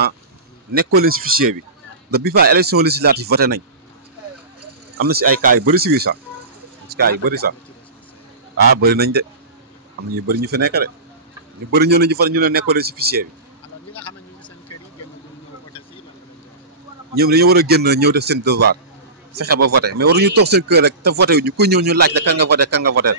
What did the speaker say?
Nekkoo leen si fichier bi. Da bi fa élection législative voté nañ. Am na si ay cas yu bëri si biir sax, si cas yu bëri sax. Ah, bëri nañ de, am na ñu bëri ñu fi nekk de, ñu bëri ñëw nañu fa, ñu ne nekkoo leen si fichier bi. Alors ñi nga xam ne ñu ngi seen kër yi génn ñu ñëw voté si, lan nga leen di wax? Ñoom dañoo war a génn ñëw def seen devoir, fexe ba voté, mais waruñu toog seen kër rek te voté wu ñu. Ku ñëw ñu laaj la kan nga voté, kan nga voté.